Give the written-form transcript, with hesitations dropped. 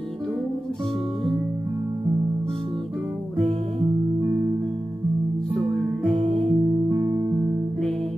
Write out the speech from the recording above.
도, 시, 시, 도, 레, 솔, 레, 레.